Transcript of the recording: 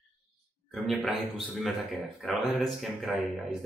Kromě Prahy působíme také v Královéhradeckém kraji a i zde.